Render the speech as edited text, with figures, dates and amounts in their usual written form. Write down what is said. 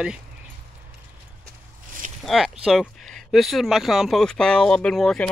Alright, so this is my compost pile I've been working